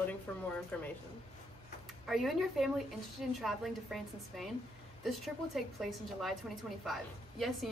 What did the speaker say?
Loading for more information. Are you and your family interested in traveling to France and Spain? This trip will take place in July 2025. Yes.